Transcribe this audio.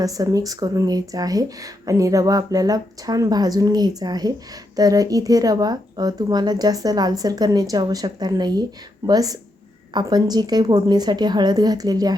असं मिक्स करून घ्यायचं आहे आणि रवा आपल्याला छान भाजून घ्यायचा आहे. तर इथे रवा तुम्हाला जास्त लालसर करण्याची आवश्यकता नाही, बस आपण जी काही फोडणीसाठी हळद घातलेली आहे.